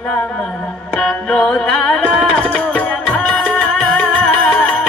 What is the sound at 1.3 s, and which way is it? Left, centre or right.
Music, left.